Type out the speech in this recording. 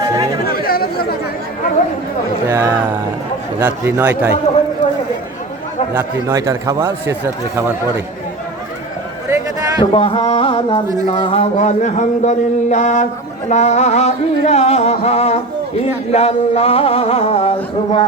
এটা রাত্রি 9টায়, রাত্রি 9টার খাবার, শেষ রাত্রের খাবার পরে। সুবহানাল্লাহ ওয়ালহামদুলিল্লাহ লা ইলাহা ইল্লাল্লাহ।